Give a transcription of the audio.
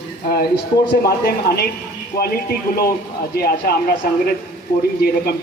স্পোর্টসের মাধ্যমে অনেক কোয়ালিটিগুলো যে আছে আমরা সংগ্রহ করি, যেরকম।